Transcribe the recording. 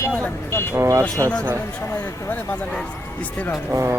ও আচ্ছা আচ্ছা, সময় লাগতে পারে, বাজারে স্থির হবে। ও।